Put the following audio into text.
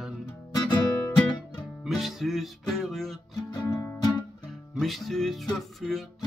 Mich süß berührt, mich süß verführt.